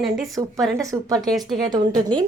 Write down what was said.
అండి. సూపర్ అంటే సూపర్ టేస్టీగా అయితే ఉంటుంది.